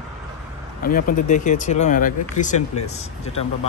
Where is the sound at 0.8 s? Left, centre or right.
Left.